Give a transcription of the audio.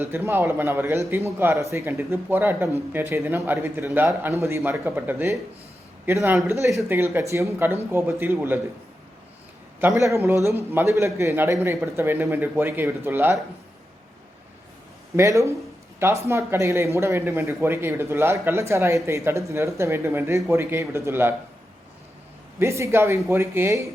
திருமாவளவன் அவர்கள் திமுக அரசை கண்டித்து போராட்டம் நேற்றைய தினம் அறிவித்திருந்தார். அனுமதி மறுக்கப்பட்டது. இதனால் விடுதலை சிறுத்தைகள் கட்சியும் கடும் கோபத்தில் உள்ளது. தமிழகம் முழுவதும் மதுவிலக்கு நடைமுறைப்படுத்த வேண்டும் என்று கோரிக்கை விடுத்துள்ளார். மேலும் டாஸ்மாக் கடைகளை மூட வேண்டும் என்று கோரிக்கை விடுத்துள்ளார். கள்ளச்சாராயத்தை தடுத்து நிறுத்த வேண்டும் என்று கோரிக்கை விடுத்துள்ளார். விசிகாவின் கோரிக்கையை